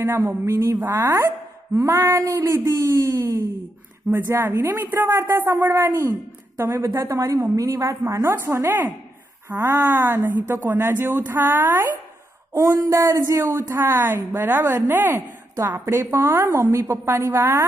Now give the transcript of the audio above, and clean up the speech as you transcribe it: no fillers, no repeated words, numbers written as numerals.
એના મમ્મીની વાત માની લીધી. મજા આવીને મિત્રો વાર્તા સાંભળવાની? તમે બધા તમારી મમ્મીની વાત માનો છો ને? હા, નહીં તો કોના જેવું થાય? ઉંદર જેવું થાય, બરાબર ને? તો આપણે પણ મમ્મી પપ્પાની વાત.